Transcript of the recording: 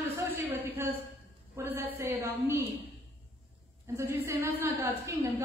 Associate with, because what does that say about me? And so Jesus is saying that's not God's kingdom.